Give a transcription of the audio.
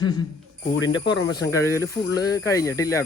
കൂടിന്റെ പുറംവശം കഴുകൽ full കഴിഞ്ഞിട്ടില്ല.